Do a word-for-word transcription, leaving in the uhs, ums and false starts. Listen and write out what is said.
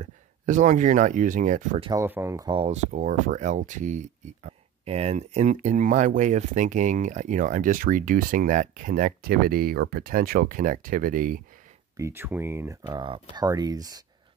As long as you're not using it for telephone calls or for L T E. And in, in my way of thinking, you know, I'm just reducing that connectivity or potential connectivity between, uh, parties.